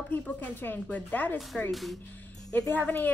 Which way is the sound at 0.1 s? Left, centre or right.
Left.